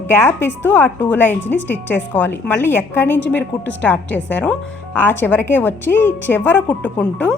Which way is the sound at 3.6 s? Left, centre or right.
Left.